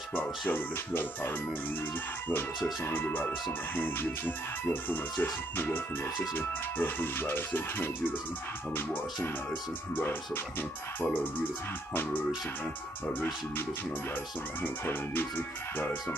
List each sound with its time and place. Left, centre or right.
0.1 s speech: left
6.3 s speech: left
9.9 s speech: left
11.9 s speech: left
14.6 s speech: left